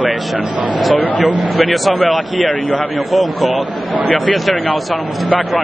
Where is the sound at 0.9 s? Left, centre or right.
Left.